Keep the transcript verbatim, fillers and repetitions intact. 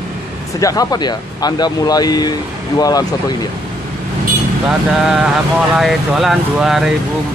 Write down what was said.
Sejak kapan ya Anda mulai jualan soto ini ya? Pada mulai jualan dua ribu.